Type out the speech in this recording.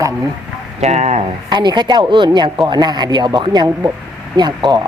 กัน จ้า อันนี้เขาเจ้าเอิ้นหยังเกาะหน้าเดียวบ่ คือหยังบ่ หยังเกาะ